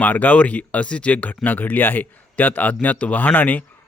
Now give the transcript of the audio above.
मार्गावरही अशीच एक घटना घडली आहे. त्यात अज्ञात वाहनाने.